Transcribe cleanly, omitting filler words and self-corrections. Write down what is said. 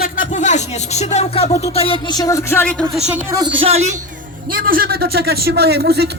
Tak na poważnie, skrzydełka, bo tutaj jedni się rozgrzali, drudzy się nie rozgrzali. Nie możemy doczekać się mojej muzyki.